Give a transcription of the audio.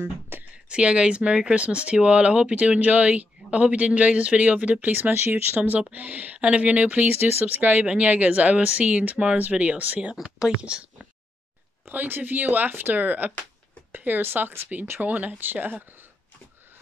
So yeah guys, Merry Christmas to you all. I hope you do enjoy. I hope you did enjoy this video. If you did, please smash a huge thumbs up. And if you're new, please do subscribe. And yeah guys, I will see you in tomorrow's video. So yeah, bye guys. Point of view after a pair of socks being thrown at you.